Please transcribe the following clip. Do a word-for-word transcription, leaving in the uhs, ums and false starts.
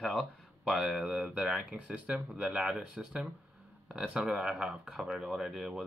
Tell by the, the ranking system, the ladder system. Uh, something I have covered already with.